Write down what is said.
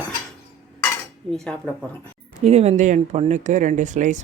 இனி சாப்பிட போகிறோம். இது வந்து என் பொண்ணுக்கு 2 ஸ்லைஸ்.